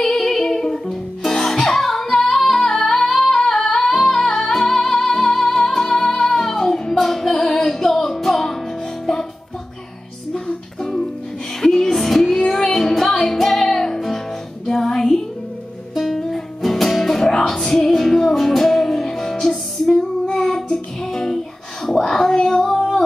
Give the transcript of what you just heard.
Hell no, mother, you're wrong. That fucker's not gone. He's here in my bed, dying, rotting away. Just smell that decay while you're